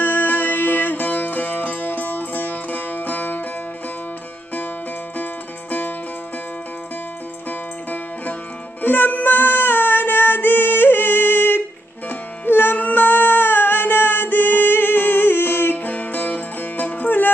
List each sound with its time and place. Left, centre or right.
0.0 s music: left
5.1 s music: left
8.8 s music: left